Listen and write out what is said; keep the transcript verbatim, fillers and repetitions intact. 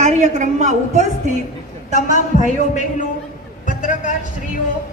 કાર્યક્રમમાં ઉપસ્થિત તમામ ભાઈઓ બહેનો, પત્રકારશ્રીઓ.